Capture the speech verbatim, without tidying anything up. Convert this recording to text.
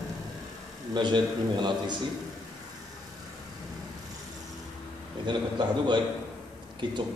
المجال المغناطيسي. إذا كتلاحظوا كيتوقف.